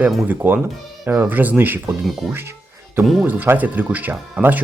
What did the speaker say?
Мувікон вже знищив один кущ, тому залишається три куща. А наш